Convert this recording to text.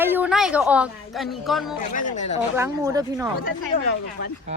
อยู่ในก็ออกอันนี้ก้อนหมูออกหล้างหมูเด้อพี่น้อง